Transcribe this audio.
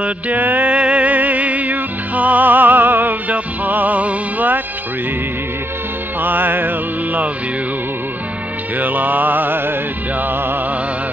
The day you carved upon that tree, I love you till I die.